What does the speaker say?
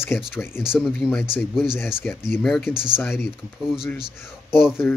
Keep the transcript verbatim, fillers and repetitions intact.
ASCAP strike. And some of you might say, what is ASCAP? The American Society of Composers, Authors,